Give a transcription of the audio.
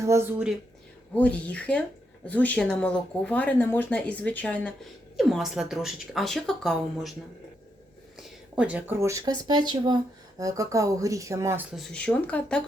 Глазурі, горіхи, згущене молоко варене, можна і звичайне, і масло трошечки, а ще какао можна. Отже, крошка з печива, какао, горіхи, масло, згущенка. Також.